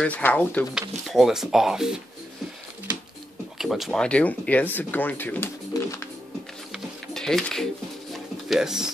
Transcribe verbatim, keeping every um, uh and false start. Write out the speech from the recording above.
Here's how to pull this off. Okay, what you want to do is going to take this.